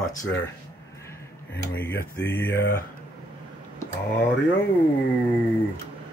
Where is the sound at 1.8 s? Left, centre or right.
Centre.